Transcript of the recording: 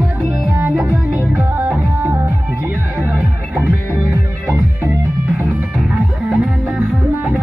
जियान जनी कर। जिया। आतना ना हमारा।